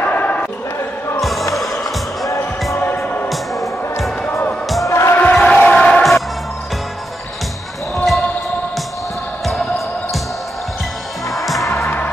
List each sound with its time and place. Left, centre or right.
0.0 s basketball bounce: left
4.3 s music: left
4.8 s basketball bounce: left
5.3 s a sound: centre
5.6 s music: centre
7.9 s basketball bounce: centre
11.3 s music: centre
11.6 s music: left